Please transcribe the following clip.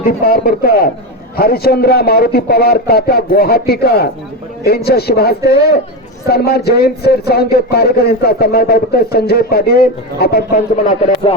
पार पडतात. हरिश्चंद्र मारुती पवार तात्या गुवाहाटीकर यांच्या शुभहस्ते सन्मान जयंत सेठ साळुंके पारेकर यांचा सन्मान पार पडतोय. संजय पाटील, आपण पंचमनाकडे.